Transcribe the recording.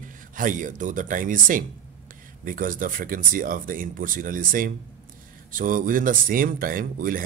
higher, though the time is same, because the frequency of the input signal is same. So within the same time, we will